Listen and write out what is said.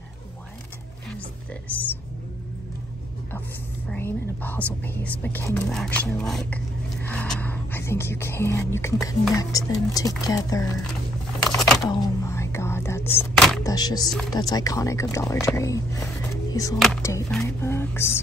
What is this? A frame and a puzzle piece, but can you actually like, I think you can. You can connect them together. Oh my god, that's iconic of Dollar Tree. These little date night books.